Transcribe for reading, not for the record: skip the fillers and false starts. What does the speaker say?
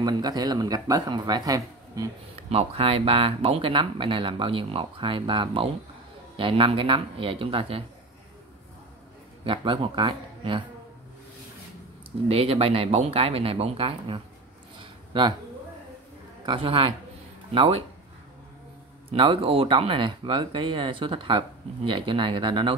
Mình có thể là mình gạch bớt không vẽ thêm. 1 2 3 4 cái nắm, bên này làm bao nhiêu? 1 2 3 4. Vậy 5 cái nắm, vậy chúng ta sẽ gạch bớt một cái nha. Để cho bên này 4 cái, bên này 4 cái nha. Rồi, câu số 2, nối cái ô trống này nè với cái số thích hợp. Vậy chỗ này người ta đã nối.